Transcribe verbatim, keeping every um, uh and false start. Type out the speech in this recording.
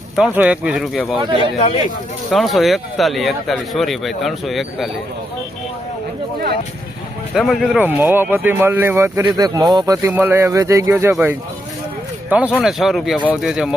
ત્રણસો એકવીસ રૂપિયા ભાવ થયો છે. ત્રણસો એકતાલીસ, એકતાલીસ, સોરી ભાઈ, ત્રણસો એકતાલીસ. તેમજ મિત્રો, મવાપતિ માલની વાત કરીએ તો એક મવાપતિ માલ અહીંયા વેચાઈ ગયો છે ભાઈ, ત્રણસો ને છ રૂપિયા ભાવ થયો છે.